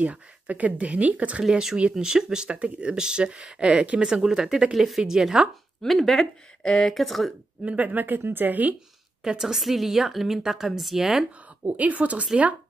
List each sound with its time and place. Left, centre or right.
0.0 s speech: right
5.8 s a woman's voice: centre
7.6 s speech: right
9.2 s a woman's voice: centre
11.6 s speech: right